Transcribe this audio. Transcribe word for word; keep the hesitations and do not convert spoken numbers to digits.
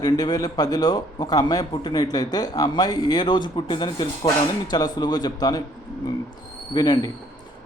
రెండు వేల పదిలో ఒక అమ్మాయి పుట్టినట్లయితే ఆ అమ్మాయి ఏ రోజు పుట్టిందని తెలుసుకోవడం అనేది మీకు చాలా సులువుగా చెప్తాను, వినండి.